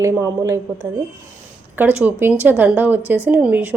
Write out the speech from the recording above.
మామూలు అయిపోతుంది. ఇక్కడ చూపించే దండ వచ్చేసి నేను మీషో.